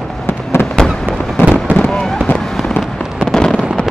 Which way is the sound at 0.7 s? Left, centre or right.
Centre.